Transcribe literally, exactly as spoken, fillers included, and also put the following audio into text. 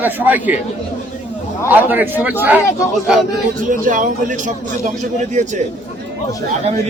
সবাইকে আন্তরিক শুভেচ্ছা। আপনি বলছিলেন যে আওয়ামী লীগ সবকিছু ধ্বংস করে দিয়েছে, আগামী।